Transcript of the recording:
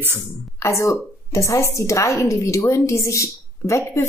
Also, das heißt, die drei Individuen, die sich wegbewegen,